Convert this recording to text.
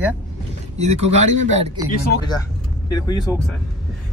ये देखो गाड़ी में बैठ के ये सोक्स, ये देखो ये सोक्स है।